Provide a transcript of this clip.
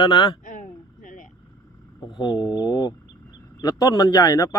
แล้วนะ เออนั่นแหละ โอ้โห แล้วต้นมันใหญ่นะป้า